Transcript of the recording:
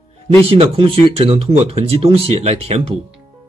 内心的空虚只能通过囤积东西来填补。